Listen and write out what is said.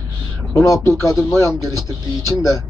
Bunu Abdülkadir Noyan geliştirdiği için de.